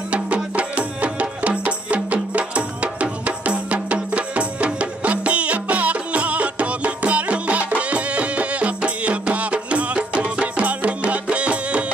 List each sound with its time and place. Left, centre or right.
0.1 s music: right